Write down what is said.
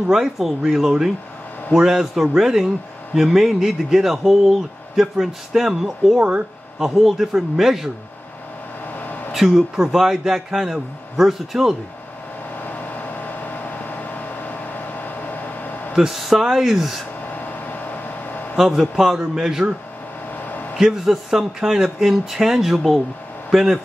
Rifle reloading, whereas the Redding, you may need to get a whole different stem or a whole different measure to provide that kind of versatility. The size of the powder measure gives us some kind of intangible benefit.